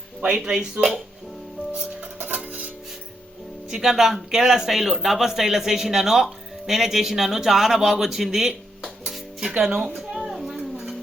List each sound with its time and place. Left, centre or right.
0.3 s speech: centre
2.2 s music: right
3.7 s speech: centre
9.6 s speech: centre
10.0 s a sound: centre